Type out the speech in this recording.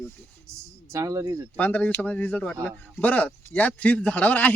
चांगला रिझल्ट. 15 दिवसामध्ये रिझल्ट वाटला. बरं, या थ्रिप्स झाडावर आहे.